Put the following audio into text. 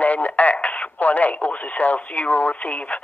Then Acts 1:8 also says you will receive